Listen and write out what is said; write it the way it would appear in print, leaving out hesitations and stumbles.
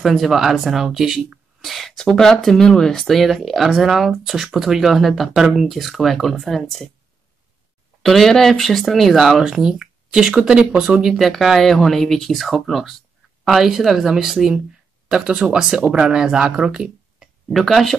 Ofenziva Arsenalu těží. Spolupráci miluje, stejně tak i Arsenal, což potvrdil hned na první tiskové konferenci. Torreira je všestranný záložník, těžko tedy posoudit, jaká je jeho největší schopnost. Ale když se tak zamyslím, tak to jsou asi obranné zákroky. Dokáže.